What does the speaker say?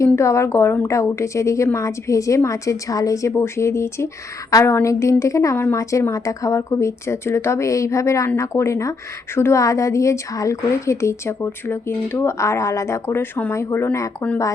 কিন্তু আবার গরমটা উঠেছে। এদিকে মাছ ভেজে মাছের ঝালে যে বসিয়ে দিয়েছি। আর অনেক দিন থেকে না আমার মাছের মাথা খাওয়ার খুব ইচ্ছা ছিল, তবে এইভাবে রান্না করে না, শুধু আদা দিয়ে ঝাল করে খেতে ইচ্ছা করছিলো, কিন্তু আর আলাদা করে সময় হলো না। এখন।